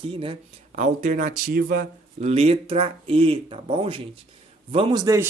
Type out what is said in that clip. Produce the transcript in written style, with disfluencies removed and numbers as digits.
Né? A alternativa letra E, tá bom, gente? Vamos deixar.